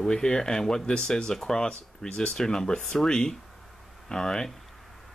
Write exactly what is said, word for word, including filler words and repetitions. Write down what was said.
We're here, and what this is across resistor number three, all right.